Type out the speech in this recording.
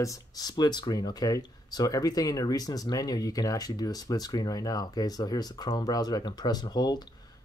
Split screen, okay? So everything in the recents menu, you can actually do a split screen right now, okay? So here's the Chrome browser. I can press and hold.